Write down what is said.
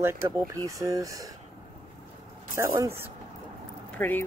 Collectible pieces. That one's pretty.